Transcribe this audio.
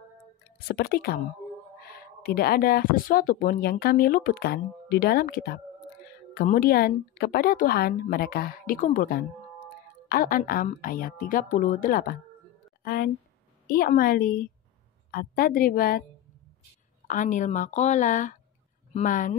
Seperti kamu. Tidak ada sesuatu pun yang kami luputkan di dalam kitab. Kemudian kepada Tuhan mereka dikumpulkan. Al-An'am ayat 38. An i'mali at-tadribat anil maqala ma.